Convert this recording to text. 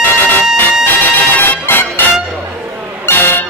(no speech)